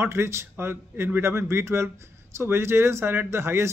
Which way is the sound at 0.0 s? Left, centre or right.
Right.